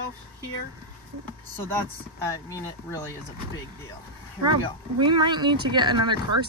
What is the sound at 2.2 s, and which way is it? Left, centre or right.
Speech, centre.